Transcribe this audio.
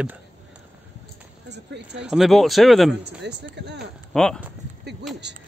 There's a pretty tasty And they bought two of them. This. Look at that. What? Big winch.